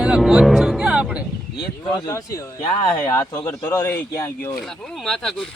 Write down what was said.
એલા ગોતશું ક્યાં આપણે? એ જ કહું છું. ક્યાં હે હાથ વગર તરો રે, ક્યાં ગયો હોય? હું માથાકૂટ.